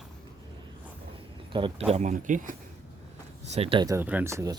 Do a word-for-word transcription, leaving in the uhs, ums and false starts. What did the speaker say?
కరెక్ట్గా మనకి సెట్ అవుతుంది ఫ్రెండ్స్. ఇదిగో.